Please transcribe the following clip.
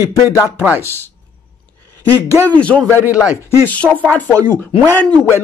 He paid that price. He gave his own very life. He suffered for you when you were